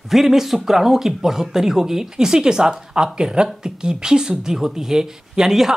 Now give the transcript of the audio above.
वीर्य में शुक्राणुओं की बढ़ोतरी होगी। इसी के साथ आपके रक्त की भी शुद्धि होती है, यानी यह